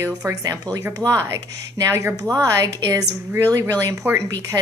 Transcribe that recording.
For example, your blog. Now, your blog is really, really important because